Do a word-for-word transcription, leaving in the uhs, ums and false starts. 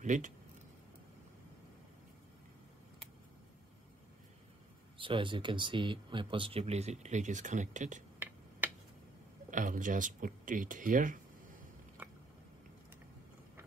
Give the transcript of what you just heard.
Lead. So as you can see, my positive lead, lead is connected. I'll just put it here.